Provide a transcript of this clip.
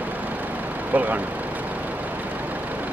بالغنم.